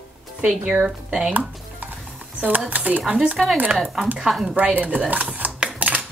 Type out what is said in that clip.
figure thing. So let's see. I'm cutting right into this.